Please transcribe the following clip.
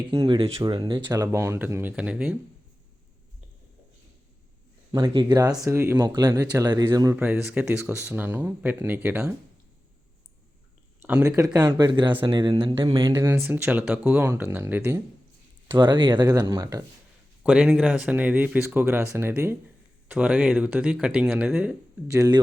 Making video చూడండి, చాలా బాగుంటుంది మీకు అనేది. మనకి గ్రాస్ ఈ మొక్కలు అనేవి చాలా రీజనబుల్ ప్రైజెస్కే తీసుకొస్తున్నాను పెట్టనీకి. American carpet gross అనేది ఏంటంటే మెయింటెనెన్స్ చాలా తక్కువగా ఉంటుందండి. ఇది త్వరగా ఎదగదనమాట. కొరియన్ గ్రాస్ అనేది, పిస్కో గ్రాస్ అనేది త్వరగా ఎదుగుతుంది, కటింగ్ అనేది జల్దీ.